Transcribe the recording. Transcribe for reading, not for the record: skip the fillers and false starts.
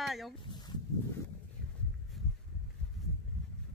여기.